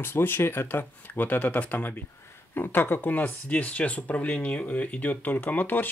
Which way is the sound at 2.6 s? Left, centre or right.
Left.